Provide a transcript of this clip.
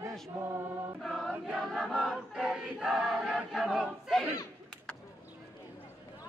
Pronti alla morte l'Italia chiamò. Sì!